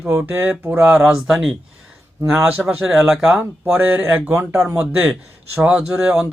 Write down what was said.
ওঠে পুরা রাজধানী, আশেপাশের এলাকা। পরের এক ঘন্টার মধ্যে শহর জুড়ে।